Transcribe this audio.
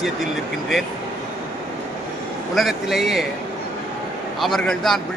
நிற்கின்றேன். உலகத்திலேயே அவர்கள்தான்.